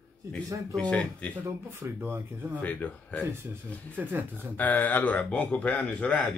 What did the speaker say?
Sì, ti sento, Mi senti? Sento un po' freddo anche. Freddo, Sì. Sento. Allora, buon compleanno Isoradio.